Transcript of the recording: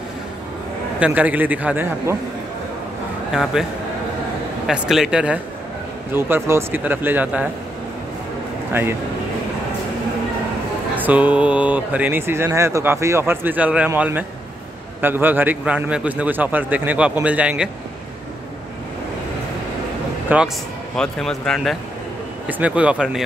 जानकारी के लिए दिखा दें आपको, यहाँ पे एस्केलेटर है जो ऊपर फ्लोर्स की तरफ ले जाता है। आइए। रेनी सीज़न है तो काफ़ी ऑफर्स भी चल रहे हैं मॉल में, लगभग हर एक ब्रांड में कुछ ना कुछ ऑफर्स देखने को आपको मिल जाएंगे। क्रॉक्स बहुत फेमस ब्रांड है, इसमें कोई ऑफर नहीं है।